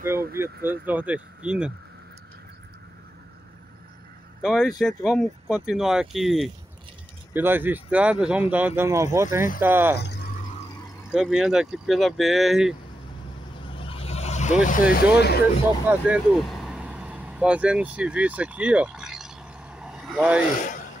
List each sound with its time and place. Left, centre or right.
0.7 s speech: centre
4.4 s speech: centre
9.9 s a sound: left
11.1 s speech: centre
13.7 s vehicle: left
15.9 s vehicle: centre